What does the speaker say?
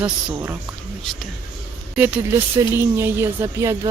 За 40, бачите. Пакети для соління є за 5.